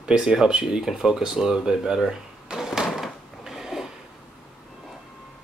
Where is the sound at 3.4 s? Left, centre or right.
Centre.